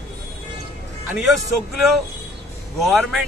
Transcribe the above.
आनी ह्यो सगल्यो गव्हर्मेंट.